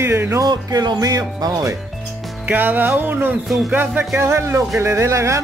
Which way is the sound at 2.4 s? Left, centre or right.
Right.